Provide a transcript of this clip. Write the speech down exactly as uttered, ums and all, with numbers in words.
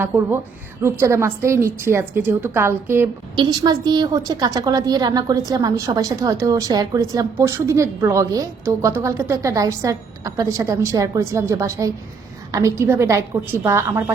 করব। রূপচাঁদা মাছটাই নিচ্ছি আজকে, যেহেতু কালকে ইলিশ মাছ দিয়ে হচ্ছে কাঁচা কলা দিয়ে রান্না করেছিলাম। আমি সবার সাথে হয়তো শেয়ার করেছিলাম পরশু দিনের ব্লগে। তো গতকালকে তো একটা ডায়েট চার্ট আপনাদের সাথে আমি শেয়ার করেছিলাম যে বাসায় আমি কিভাবে ডায়েট করছি বা আমার।